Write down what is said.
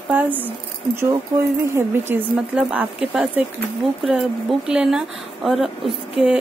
पास जो कोई भी हैवी चीज़, मतलब आपके पास एक बुक लेना और उसके।